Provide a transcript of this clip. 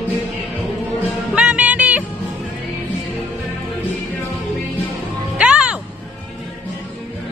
Come on, Mandy. Go!